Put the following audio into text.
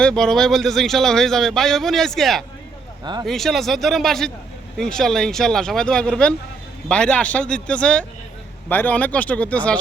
বড় ভাই বলতেছে ইনশাল্লাহ হয়ে যাবে। ভাই হইব নি আজকে? ইনশাল্লাহ সৌদি বাসি ইনশাল্লাহ ইনশাল্লাহ সবাই দোয়া করবেন। বাইরে আশ্বাস দিতেছে, বাইরে অনেক কষ্ট করতেছে।